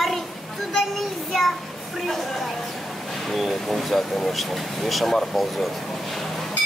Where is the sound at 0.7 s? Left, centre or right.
Centre.